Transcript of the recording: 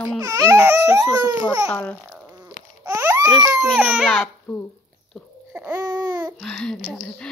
Ini susu sebotol. Terus minum labu. Tuh.